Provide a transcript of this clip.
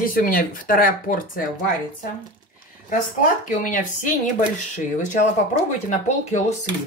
Здесь у меня вторая порция варится. Раскладки у меня все небольшие. Вы сначала попробуйте на полкило слив.